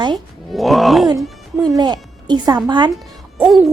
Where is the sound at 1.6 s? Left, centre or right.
Centre.